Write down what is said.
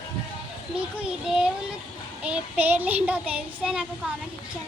మీకు ఈ దేవుళ్ళు ఏ పేర్లు ఏంటో తెలిస్తే నాకు కామెంట్ సెక్షన్.